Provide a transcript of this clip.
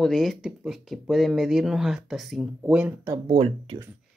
De este, pues que puede medirnos hasta 50 voltios.